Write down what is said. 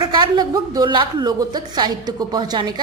प्रकार लगभग 2 लाख लोगों तक साहित्य को पहुंचाने का।